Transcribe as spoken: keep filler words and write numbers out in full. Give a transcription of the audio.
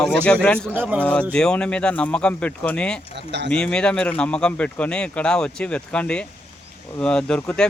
Okay friends, దేవుని మీద నమ్మకం పెట్టుకొని, మీ మీద మీరు నమ్మకం పెట్టుకొని ఇక్కడ వచ్చి వెతకండి, ఆ, దొరికితే.